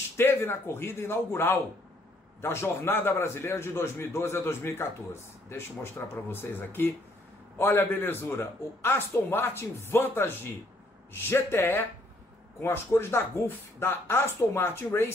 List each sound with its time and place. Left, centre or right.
0.2 s a man's voice: left